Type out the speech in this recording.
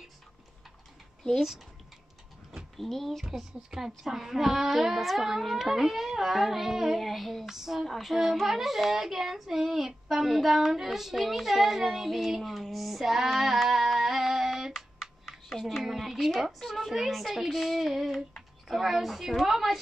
Please, please go subscribe to my friend Gameboss 420. Yeah, his I'll show you Run it against me. If I'm down, just leave me there, let me be sad. His name on Did you hit Xbox. someone? Please say you did. Or else you are my.